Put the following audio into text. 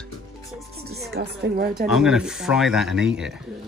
It's disgusting. Why would anyone eat that? I'm going to fry that and eat it.